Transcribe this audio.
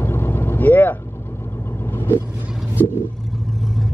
Yeah.